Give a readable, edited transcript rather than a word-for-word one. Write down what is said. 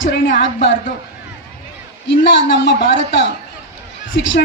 ಆಚರಣೆ ಆಗಬಾರ್ದು. ಇನ್ನ ನಮ್ಮ ಭಾರತ ಶಿಕ್ಷಣ.